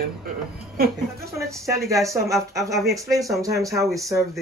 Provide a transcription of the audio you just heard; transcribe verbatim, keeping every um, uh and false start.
I just wanted to tell you guys some. I've, I've, I've explained sometimes how we serve this.